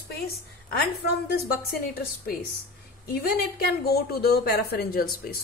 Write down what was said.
Space, and from this buccinator space, even it can go to the parapharyngeal space.